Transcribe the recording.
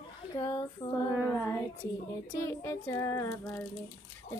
Go for a ride, tiʻetiʻe tavale.